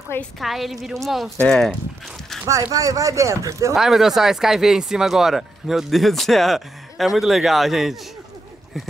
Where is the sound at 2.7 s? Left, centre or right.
Right.